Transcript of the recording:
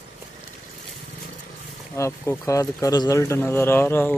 आपको खाद का रिज़ल्ट नज़र आ रहा हो।